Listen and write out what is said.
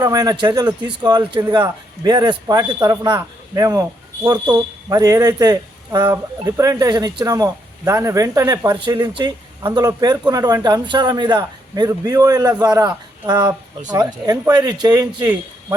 చర్యలు తీసుకోవాల్సిందిగా BRS party తరఫున మేము కోరుతూ, మరి ఏదైతే రిప్రజెంటేషన్ ఇచ్చినామో దాన్ని వెంటనే పరిశీలించి అందులో పేర్కొన్నటువంటి అంశాల మీద మీరు బీఓఎల్ ద్వారా ఎంక్వైరీ చేయించి.